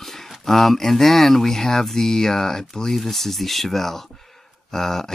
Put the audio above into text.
And then we have the, I believe this is the Chevelle. I